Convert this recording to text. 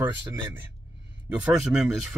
First Amendment. Your First Amendment is